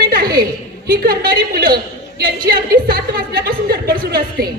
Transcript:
आहे ही करणारी मुलं यांची अगदी 7 वाजल्यापासून धडपड सुरू असते.